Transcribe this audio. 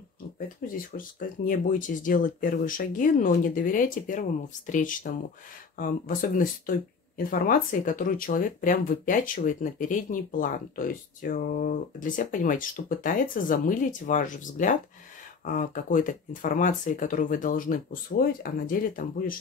Поэтому здесь хочется сказать, не бойтесь делать первые шаги, но не доверяйте первому встречному, в особенности той информации, которую человек прям выпячивает на передний план. То есть для себя понимаете, что пытается замылить ваш взгляд какой-то информации, которую вы должны усвоить, а на деле там будет